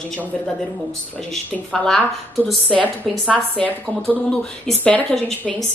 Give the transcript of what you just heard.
A gente é um verdadeiro monstro. A gente tem que falar tudo certo, pensar certo, como todo mundo espera que a gente pense.